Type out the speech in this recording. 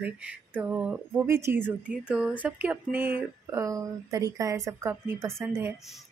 तो वो भी चीज़ होती है। तो सबके अपने तरीका है, सबका अपनी पसंद है।